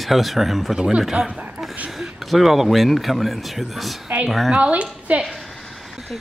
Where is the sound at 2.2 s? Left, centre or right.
Centre.